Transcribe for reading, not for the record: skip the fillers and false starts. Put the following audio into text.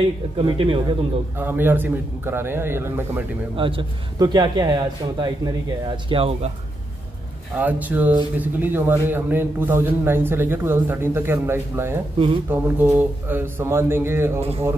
Committee में हो क्या तुम लोग? हाँ, हम ARC में करा रहे हैं, एलएनएमआई कमेटी में। अच्छा, तो क्या क्या है आज का, मतलब आइटनरी क्या है आज, क्या होगा? आज बेसिकली जो हमारे हमने 2009 से लेकर 2013 तक के अलमनाइज बुलाए हैं, तो हम उनको सम्मान देंगे और।